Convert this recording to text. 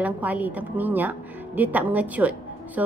Dalam kuali tanpa minyak, dia tak mengecut. So